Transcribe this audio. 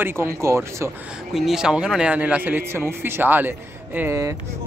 Concorso, quindi diciamo che non era nella selezione ufficiale.